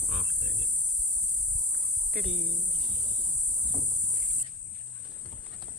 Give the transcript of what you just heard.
ആ, കഴിഞ്ഞു. ടിടി.